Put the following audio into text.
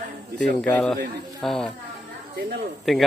Tinggal